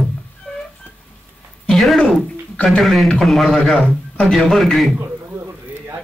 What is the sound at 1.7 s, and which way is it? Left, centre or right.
Speech, centre.